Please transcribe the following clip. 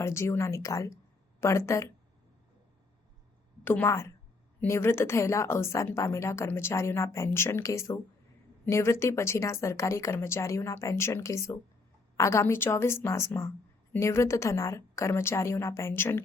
અરજીઓના નિકાલ, પડતર તુમાર, નિવૃત્ત થયેલા, અવસાન પામેલા કર્મચારીઓના પેન્શન કેસો, નિવૃત્તિ પછીના સરકારી કર્મચારીઓના પેન્શન કેસો, આગામી 24 માસમાં નિવૃત્ત થનાર કર્મચારીઓના પેન્શન.